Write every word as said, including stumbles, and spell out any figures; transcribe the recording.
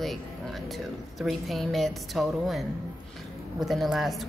Like one, two, three payments total, and within the last